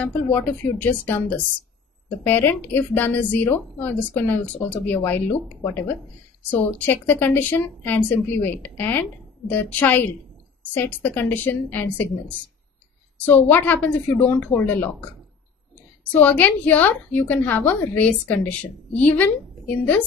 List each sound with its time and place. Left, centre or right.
0.0 s a woman's voice: left
16.1 s a woman's voice: left